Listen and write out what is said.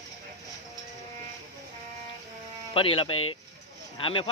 พอดีเราไปหาแม่